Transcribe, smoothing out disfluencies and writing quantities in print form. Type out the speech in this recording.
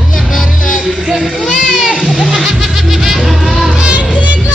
Relax, relax.